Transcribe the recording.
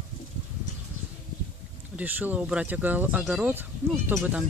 Решила убрать огород, ну, чтобы там